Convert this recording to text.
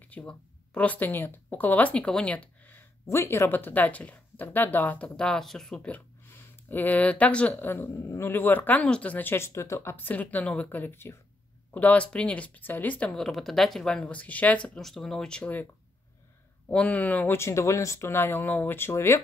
Коллектива. Просто нет. Около вас никого нет. Вы и работодатель. Тогда да, тогда все супер. Также нулевой аркан может означать, что это абсолютно новый коллектив. Куда вас приняли специалистом, работодатель вами восхищается, потому что вы новый человек. Он очень доволен, что нанял нового человека.